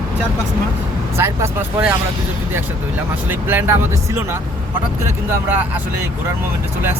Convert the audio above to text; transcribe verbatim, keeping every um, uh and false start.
চার পাঁচ মাস। চার পাঁচ মাস পরে আমরা দুজন কিন্তু একসাথে হইলাম। আসলে এই প্ল্যানটা আমাদের ছিল না, হঠাৎ করে কিন্তু আমরা আসলে এই ঘোরার মোমেন্টে চলে আসছি।